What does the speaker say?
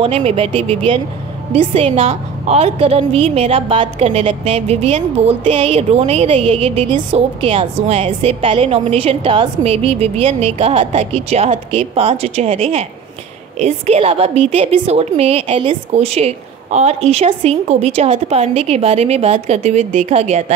कोने में बैठे विवियन डिसेना और करणवीर मेहरा बात करने लगते हैं। विवियन बोलते हैं ये रो नहीं रही है, ये डेली सोप के आंसू हैं। इससे पहले नॉमिनेशन टास्क में भी विवियन ने कहा था कि चाहत के 5 चेहरे हैं। इसके अलावा बीते एपिसोड में एलिस कौशिक और ईशा सिंह को भी चाहत पांडे के बारे में बात करते हुए देखा गया था।